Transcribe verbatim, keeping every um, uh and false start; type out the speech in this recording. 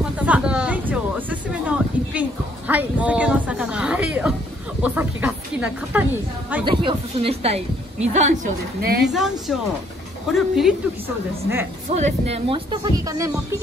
さあ、店長おすすめの一品。はい、お酒の魚。はい、お酒が好きな方に、はい、ぜひおすすめしたい実山椒ですね。実山椒、これはピリッときそうですね。そうですね。もう舌先がね、もうピリ。